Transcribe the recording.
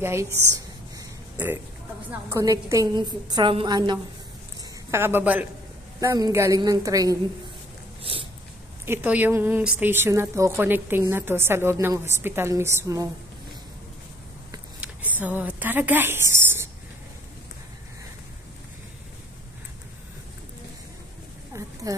Guys. Connecting from ano, kakababa namin galing ng train. Ito yung station na to, connecting na to sa loob ng hospital mismo. So, tara guys! At